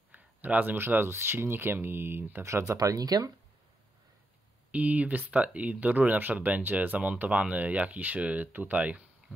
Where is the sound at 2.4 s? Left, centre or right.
Right.